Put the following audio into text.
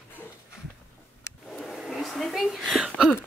Are you sleeping?